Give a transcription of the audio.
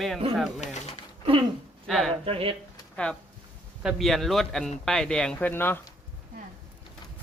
ม่นครับแม่น จังเฮ็ด ครับ ทะเบียนรถอันป้ายแดงเพิ่นเนาะ ค่ะ